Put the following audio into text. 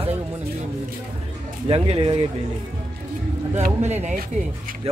Omona ndenge nini? Yango elekaki ebele. Awumele na ye te.